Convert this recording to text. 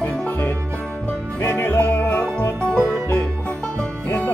Been shed. Many loved ones were dead in the